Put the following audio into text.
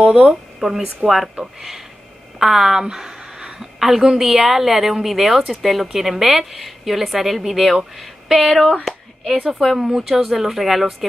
Todo por mis cuartos. Algún día le haré un video, si ustedes lo quieren ver, yo les haré el video. Pero eso fue muchos de los regalos que